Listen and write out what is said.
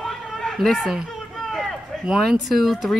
Listen. 1, 2, 3.